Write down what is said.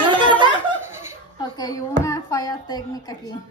Ok, hubo una falla técnica aquí.